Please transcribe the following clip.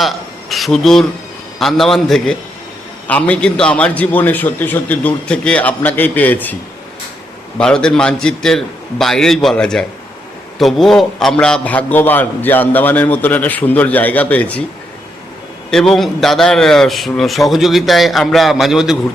সুদূর আন্দামান থেকে আমি কিন্তু আমার জীবনে সত্যি সত্যি দূর থেকে আপনাকেই পেয়েছি, ভারতের মানচিত্রের বাইরেই বলা যায়। তবুও আমরা ভাগ্যবান যে আন্দামানের মতন একটা সুন্দর জায়গা পেয়েছি এবং দাদার সহযোগিতায় আমরা মাঝে মধ্যে ঘুরতে।